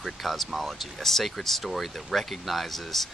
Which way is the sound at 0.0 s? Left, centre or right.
Centre.